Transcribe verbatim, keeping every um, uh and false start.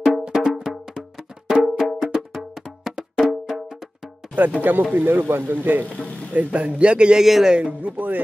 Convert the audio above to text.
Practicamos primero, pues entonces, el, el día que llegue el, el grupo de